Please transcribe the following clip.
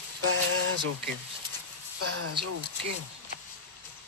Pääsukin. Pääsukin.